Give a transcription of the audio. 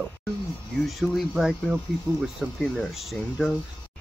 You usually blackmail people with something they're ashamed of?